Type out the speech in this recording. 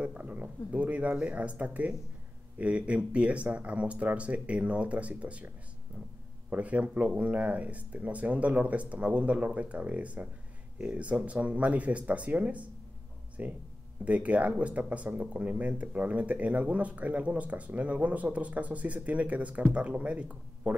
De palo, ¿no? Duro y dale hasta que empieza a mostrarse en otras situaciones, ¿no? Por ejemplo, no sé, un dolor de estómago, un dolor de cabeza, son manifestaciones, ¿sí?, de que algo está pasando con mi mente, probablemente en algunos casos, ¿no? En algunos otros casos sí se tiene que descartar lo médico. Por